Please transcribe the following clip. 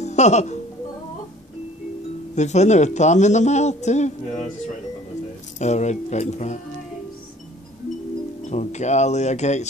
They putting their thumb in the mouth too? Yeah, it's just right in front of their face. Oh, right in front. Oh golly, I can't.